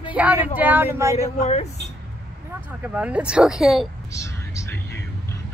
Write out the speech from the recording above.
Counted down in my made it worse. We don't talk about it, it's okay. Signs that you.